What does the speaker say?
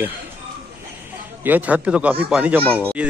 यार छत पे तो काफ़ी पानी जमा हुआ। ये।